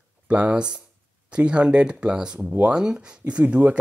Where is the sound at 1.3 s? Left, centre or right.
Centre.